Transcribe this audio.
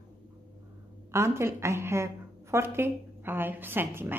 until I have 45 cm.